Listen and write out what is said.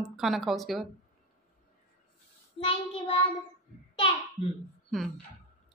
खाना खाओ उसके बाद। 9 के बाद 10।